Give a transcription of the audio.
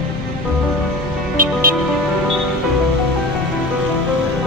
(no speech)